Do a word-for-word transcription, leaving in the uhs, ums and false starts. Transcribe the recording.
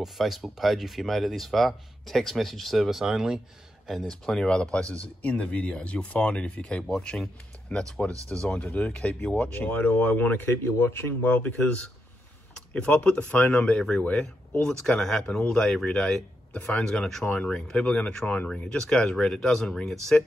Facebook page if you made it this far. Text message service only, and there's plenty of other places in the videos. You'll find it if you keep watching, and that's what it's designed to do, keep you watching. Why do I want to keep you watching? Well, because if I put the phone number everywhere, all that's gonna happen all day, every day, the phone's gonna try and ring. People are gonna try and ring. It just goes red. It doesn't ring. It's set